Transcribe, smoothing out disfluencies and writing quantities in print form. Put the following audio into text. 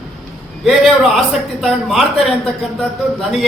ಬೇರೆಯವರು ಆಸಕ್ತಿ ತಗೊಂಡು ಮಾಡ್ತಾರೆ ಅಂತಕ್ಕಂಥದ್ದು ನನಗೆ.